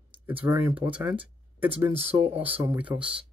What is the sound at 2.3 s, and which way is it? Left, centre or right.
Speech, centre.